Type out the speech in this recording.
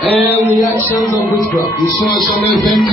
And the actions of witchcraft. Ils sont à jamais vaincus.